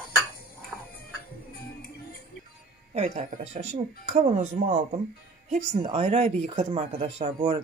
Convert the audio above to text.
Evet arkadaşlar, şimdi kavanozumu aldım. Hepsini de ayrı ayrı yıkadım arkadaşlar bu arada.